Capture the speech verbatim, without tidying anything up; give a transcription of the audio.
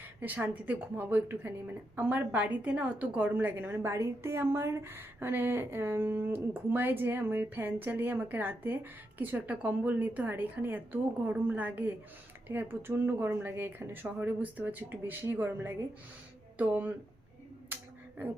শান্তিতে ঘুমাবো একটুখানি। মানে আমার বাড়িতে না অত গরম লাগে না, মানে বাড়িতে আমার মানে ঘুমায় যে আমি ফ্যান চালিয়ে আমাকে রাতে কিছু একটা কম্বল নিতে হয়, আর এখানে এত গরম লাগে, ঠিক আছে, প্রচণ্ড গরম লাগে এখানে, শহরে বুঝতে পারছি একটু বেশিই গরম লাগে। তো।